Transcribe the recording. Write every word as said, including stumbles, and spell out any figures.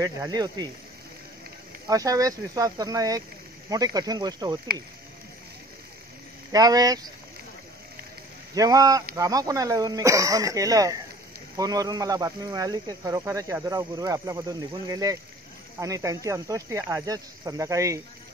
भेट झाली होती. अशा वेळेस विश्वास करणं एक मोठी कठीण गोष्ट होती. त्यावेळेस जेव्हा रामाकोनाला येऊन मी कन्फर्म केलं, फोनवरून मला बातमी मिळाली की खरोखरच यादवराव गुर्वे आपल्यामधून निघून गेले आणि त्यांची अंत्येष्टी आजच संध्याकाळी.